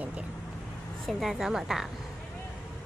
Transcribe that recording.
点，现在这么大了。